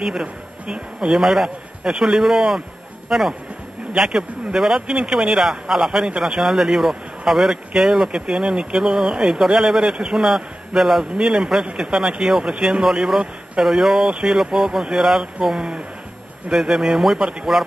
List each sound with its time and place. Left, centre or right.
0.2 s speech: centre
1.1 s speech: centre
4.8 s speech: centre
17.2 s speech: centre